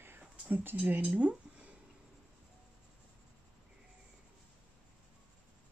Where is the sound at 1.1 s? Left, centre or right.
Right.